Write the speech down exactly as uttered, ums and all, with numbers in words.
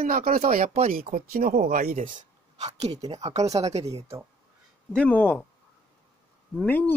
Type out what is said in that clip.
の明るさはやっぱりこっちの方がいいです。はっきり言ってね、明るさだけで言うと。でも、目に